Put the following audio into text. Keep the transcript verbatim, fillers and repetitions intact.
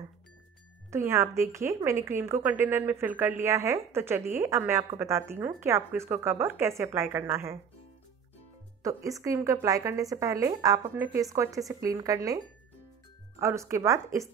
तो यहाँ आप देखिए, मैंने क्रीम को कंटेनर में फिल कर लिया है। तो चलिए अब मैं आपको बताती हूँ कि आपको इसको कब और कैसे अप्लाई करना है। तो इस क्रीम को अप्लाई करने से पहले आप अपने फेस को अच्छे से क्लीन कर लें और उसके बाद इस